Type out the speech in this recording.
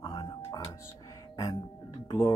on us, and glory.